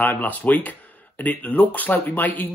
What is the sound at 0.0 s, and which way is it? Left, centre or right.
Speech, left.